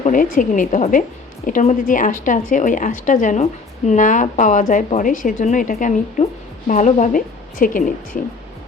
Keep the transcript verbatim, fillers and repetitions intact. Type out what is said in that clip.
করে ছেঁকে নিতে হবে। এটার মধ্যে যে আঁশটা আছে ওই আঁশটা যেন না পাওয়া যায় পরে, সেজন্য এটাকে আমি একটু ভালোভাবে ছেঁকে নিচ্ছি।